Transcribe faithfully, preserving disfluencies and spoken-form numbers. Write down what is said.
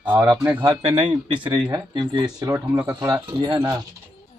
और अपने घर पे नहीं पीस रही है क्योंकि स्लॉट हम लोग का थोड़ा ये है ना।